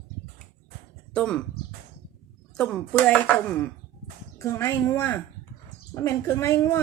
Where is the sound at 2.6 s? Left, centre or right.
Centre.